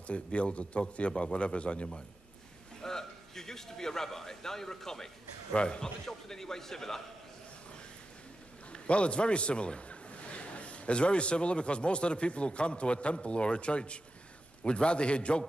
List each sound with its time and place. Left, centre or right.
0.0 s a man's voice: left
2.8 s a man's voice: centre
5.5 s a man's voice: left
6.0 s a man's voice: centre
8.8 s a man's voice: left